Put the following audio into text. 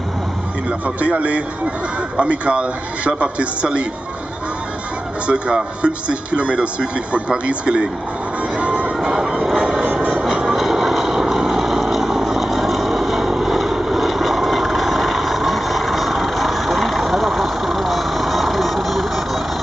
In La Ferté-Alais, Amicale Jean-Baptiste Sally, circa 50 Kilometer südlich von Paris gelegen.